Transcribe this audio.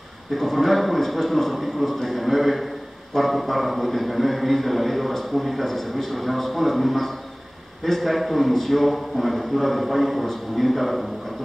De conformidad con lo dispuesto en los artículos 39, cuarto párrafo y 39 bis de la Ley de Obras Públicas y Servicios relacionados con las mismas, este acto inició con la lectura del fallo correspondiente a la convocatoria.